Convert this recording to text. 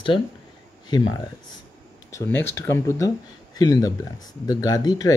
Himalayas. So next come to the fill in the blanks. The Gadi tribe.